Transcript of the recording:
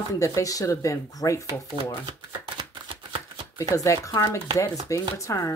Something that they should have been grateful for, because that karmic debt is being returned.